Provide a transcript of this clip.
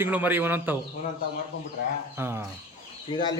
ತಿಂಗಳು ಮರಿ ಒಂದೊಂತವು. ಒಂದೊಂದು ಮಾಡ್ಕೊಂಡ್ಬಿಟ್ರೆ. ಈಗ ಅಲ್ಲಿ.